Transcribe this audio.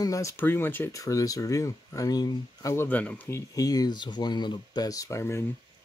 And that's pretty much it for this review. I mean, I love Venom. He is one of the best Spider-Man.